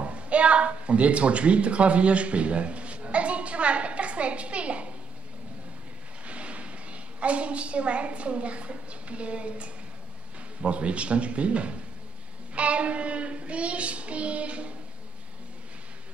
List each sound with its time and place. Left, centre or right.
0.0 s a sound: right
6.2 s a woman's voice: right
10.6 s child singing: right